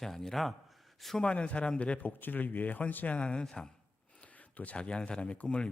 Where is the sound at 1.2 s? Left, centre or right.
Left.